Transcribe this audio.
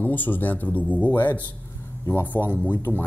Anúncios dentro do Google Ads de uma forma muito mais.